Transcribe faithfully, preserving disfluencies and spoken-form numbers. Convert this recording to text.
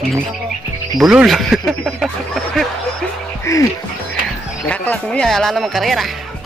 Bulol. Kaklak mo yan, ala namang karera.